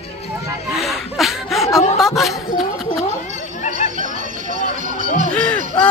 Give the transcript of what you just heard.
Ang papa.